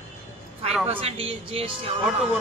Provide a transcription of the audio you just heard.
5% GST.